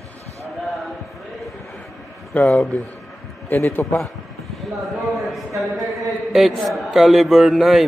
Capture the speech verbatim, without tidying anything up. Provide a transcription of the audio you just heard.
Grabe. And ito pa. Excalibur nine.